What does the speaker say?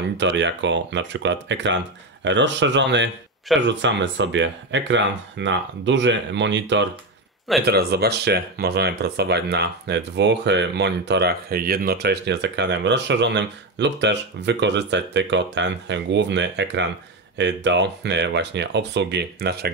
Monitor jako na przykład ekran rozszerzony. Przerzucamy sobie ekran na duży monitor. No i teraz zobaczcie, możemy pracować na dwóch monitorach jednocześnie z ekranem rozszerzonym lub też wykorzystać tylko ten główny ekran do właśnie obsługi naszego.